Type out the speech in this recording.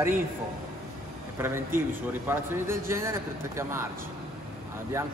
Per info e preventivi su riparazioni del genere potete chiamarci. Abbiamo.